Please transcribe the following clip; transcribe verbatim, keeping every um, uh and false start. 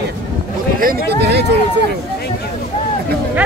Fotogénico te has hecho, dulcero.